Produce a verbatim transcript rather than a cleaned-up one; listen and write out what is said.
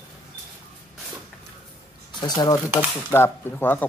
Xe xe đo thủy tâm trục đạp, kính khóa cọc.